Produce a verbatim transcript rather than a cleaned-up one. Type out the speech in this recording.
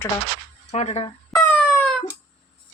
പാട്ടടാ.